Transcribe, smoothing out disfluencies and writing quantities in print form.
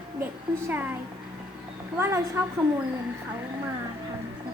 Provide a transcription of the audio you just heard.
เด็กผู้ชาย เพราะว่าเราชอบขโมยเงินเขามาทำ